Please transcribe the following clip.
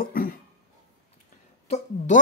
तो दो।